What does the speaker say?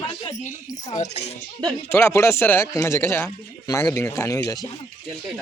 थोडा पुढं सरक, म्हणजे कशा मागं बिंग कानी होई जाशी.